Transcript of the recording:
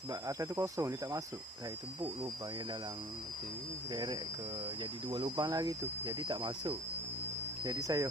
Sebab atas tu kosong, dia tak masuk. Saya tebuk lubang yang dalam tu, direct ke jadi dua lubang lagi tu. Jadi tak masuk. Jadi saya